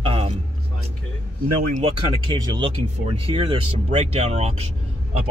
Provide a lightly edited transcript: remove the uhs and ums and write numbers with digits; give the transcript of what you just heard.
Knowing what kind of caves you're looking for. And here there's some breakdown rocks up.